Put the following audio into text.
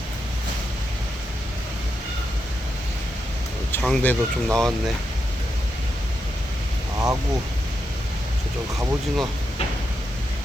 장대도 좀 나왔네. 아구, 저쪽 갑오징어.